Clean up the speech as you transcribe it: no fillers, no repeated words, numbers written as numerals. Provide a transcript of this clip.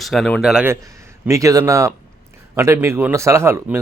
కానివ్వండి, అలాగే మీకు ఏదన్నా అంటే మీకు ఉన్న సలహాలు, మేము.